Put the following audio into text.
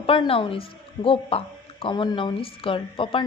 Proper noun is Gopa, common noun is girl. Proper.